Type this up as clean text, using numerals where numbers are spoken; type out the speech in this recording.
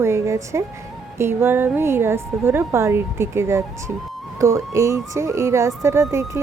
হয়ে গেছে। এইবার আমি এই রাস্তা ধরে বাড়ির দিকে যাচ্ছি। তো এই যে এই রাস্তাটা দেখলে।